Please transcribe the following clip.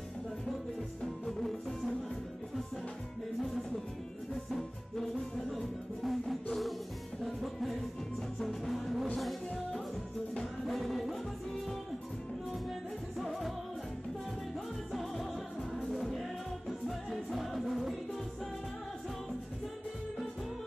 Dándote gusto, muchacho malo, ¿qué pasa? Me mojas con tu desprecio, yo vuelta loca por ti y tú, dándote muchacho malo, ay Dios, muchacho malo, compasión, no me dejes sola, dame corazón, quiero tus besos y tus abrazos, sentirme.